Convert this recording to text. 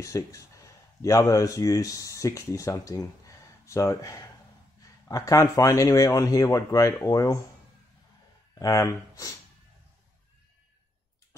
The others use 60 something. So I can't find anywhere on here what grade oil.